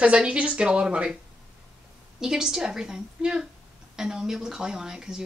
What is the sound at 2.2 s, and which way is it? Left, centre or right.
Speech, centre.